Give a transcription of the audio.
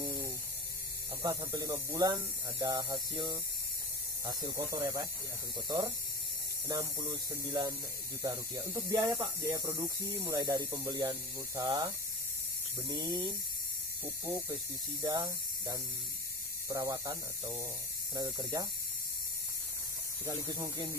4 sampai 5 bulan ada hasil kotor ya Pak, hasil kotor 69 juta rupiah. Untuk biaya Pak, biaya produksi mulai dari pembelian mulsa, benih, pupuk, pestisida, dan perawatan atau tenaga kerja. Sekaligus mungkin.